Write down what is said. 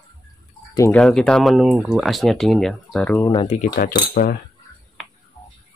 Tinggal kita menunggu asnya dingin ya, baru nanti kita coba.